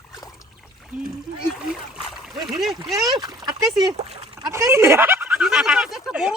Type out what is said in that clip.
আটকাইছি আটকাইছি। একটা বড়।